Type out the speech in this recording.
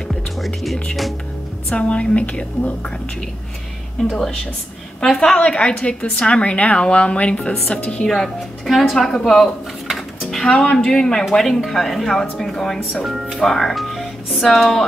The tortilla chip. So I want to make it a little crunchy and delicious. But I thought like I'd take this time right now while I'm waiting for this stuff to heat up to kind of talk about how I'm doing my wedding cut and how it's been going so far. So